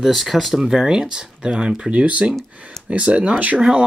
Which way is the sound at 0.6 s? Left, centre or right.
Centre.